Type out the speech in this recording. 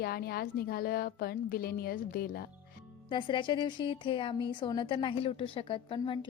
आणि आज निघालोय आपण बिलेनियर्स बेला. दसऱ्याच्या दिवशी इथे आम्ही सोनं तर नाही लुटू शकत, पण म्हटलं.